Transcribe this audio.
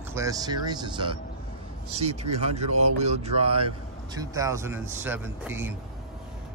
Class Series is a C300 all-wheel drive, 2017.